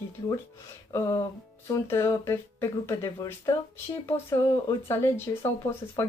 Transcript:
Titluri, sunt pe grupe de vârstă și poți să îți alegi sau poți să-ți faci.